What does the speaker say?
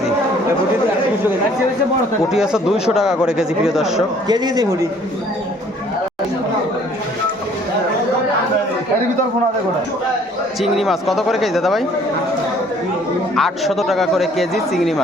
পুঁটি আছে 200 টাকা করে কেজি প্রিয় দর্শক। কেজি কেজি পুঁটি। চিংড়ি মাছ কত করে কেজি দাদা ভাই? 800 টাকা করে কেজি চিংড়ি মাছ।